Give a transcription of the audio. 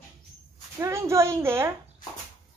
You're enjoying there?